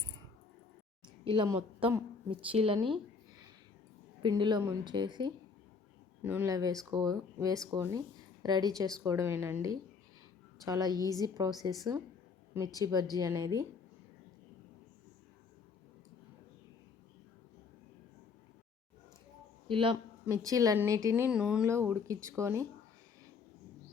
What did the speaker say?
ఇలా మొత్తం మిర్చీలని పిండిలో ముంచేసి నూనెలో వేసుకొని రెడీ చేసుకోవడమేనండి. చాలా ఈజీ ప్రాసెస్ మిర్చి బజ్జీ అనేది. ఇలా మిర్చీలన్నిటినీ నూనెలో ఉడికించుకొని.